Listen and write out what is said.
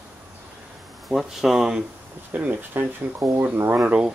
Let's get an extension cord and run it over.